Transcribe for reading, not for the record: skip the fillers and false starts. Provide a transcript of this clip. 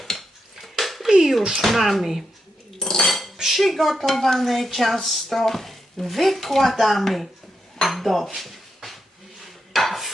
I już mamy przygotowane ciasto. Wykładamy do